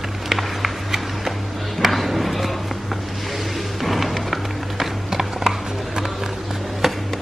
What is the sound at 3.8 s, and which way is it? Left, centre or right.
Music, centre.